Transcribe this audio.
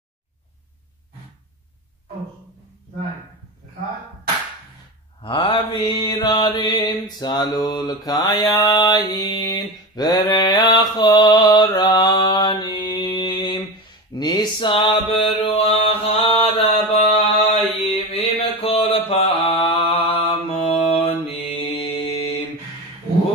3, 2, 1. אוויר הרים צלול כיין וריח אורנים, נישא ברוח הרביים עם כל פעמונים.